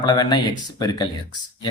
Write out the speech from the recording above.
வேணா எக்ஸ் பெருக்கல் எக்ஸ்.